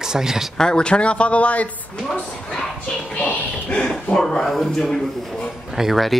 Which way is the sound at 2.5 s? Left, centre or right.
Centre.